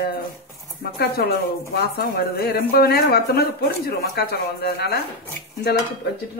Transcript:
மக்காச்சோளம் வாசம் வருது. ரொம்ப நேரம் வறுத்தோம்னா அது பொரிஞ்சிரும் மக்காச்சோளம் வந்ததுனால இந்த அளவுக்கு வச்சுட்டு.